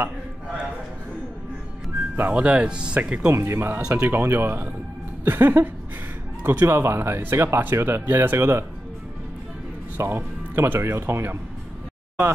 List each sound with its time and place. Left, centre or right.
2.1 s speech: right
3.3 s speech: right
9.9 s speech: right